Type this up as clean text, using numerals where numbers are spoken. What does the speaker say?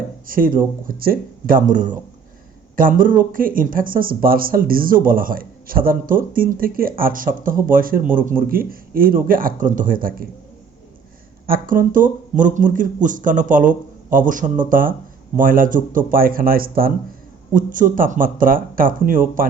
সেই রোগ হচ্ছে গাম্বুরু রোগ। গাম্বুরু রোগকে ইনফেকশাস বার্সাল ডিজিজও বলা হয়। সাধারণত 3 থেকে 8 সপ্তাহ বয়সের মোরগ মুরগি এই রোগে আক্রান্ত হয়ে থাকে। আক্রান্ত মোরগ মুরগির কুঁচকানো পলক, অবসন্নতা, ময়লাযুক্ত পায়খানা স্থান, উচ্চ তাপমাত্রা, কাঁপুনি ও পানি।